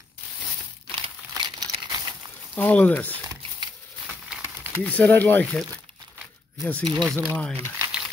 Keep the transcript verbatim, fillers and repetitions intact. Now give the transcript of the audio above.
All of this. He said I'd like it. I guess he wasn't lying.